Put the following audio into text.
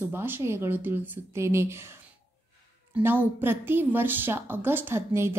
ಶುಭಾಶಯಗಳು ತಿಳಿಸುತ್ತೇನೆ. ನಾವು ಪ್ರತಿ ವರ್ಷ ಆಗಸ್ಟ್ 15.